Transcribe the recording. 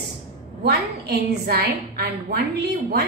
One enzyme and only one